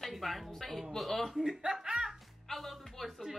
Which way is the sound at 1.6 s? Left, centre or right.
Centre.